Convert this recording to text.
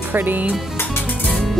Pretty.